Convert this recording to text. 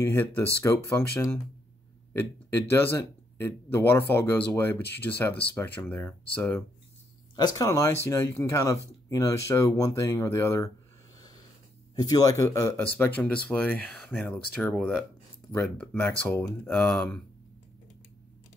You hit the scope function, it doesn't, the waterfall goes away, but you just have the spectrum there. So that's kind of nice. You know, you can kind of, you know, show one thing or the other. If you like a spectrum display, man, it looks terrible with that red max hold.